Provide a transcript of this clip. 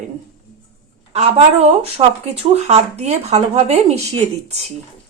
আবারও সব কিছু হাত দিয়ে ভালোভাবে মিশিয়ে দিচ্ছি।